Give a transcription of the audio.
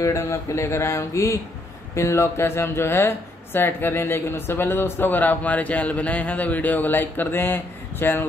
Video में आपके लेकर आया हूँ कि पिन लॉक कैसे हम जो है सेट करें। लेकिन उससे पहले दोस्तों, अगर आप हमारे चैनल पर नए हैं तो वीडियो को लाइक कर दें, चैनल।